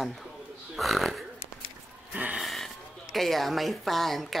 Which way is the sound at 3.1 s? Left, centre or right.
Centre.